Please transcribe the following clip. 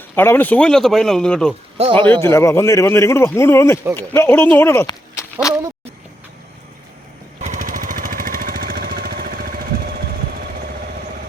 അവിടെ അവന് സുഖമില്ലാത്ത പയ്യനാ തോന്നുന്നു കേട്ടോ. അറിയത്തില്ല. വാ, വന്നേര് വന്നേര്, ഇങ്ങോട്ട് വാ, ഇങ്ങോട്ട് വന്നേ. അവിടെ ഒന്ന് ഓടടാ.